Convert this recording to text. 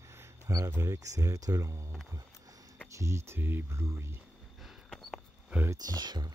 avec cette lampe qui t'éblouit. Petit chat.